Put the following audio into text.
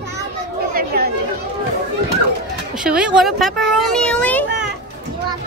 Should we order pepperoni, Ellie?